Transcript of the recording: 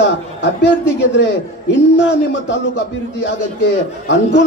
ಅಭ್ಯರ್ಥಿ ಗೆದ್ರೆ ಇನ್ನ ನಿಮ್ಮ ತಾಲೂಕು ಅಭಿವೃದ್ಧಿ ಆಗಕ್ಕೆ ಅನುಕೂಲ.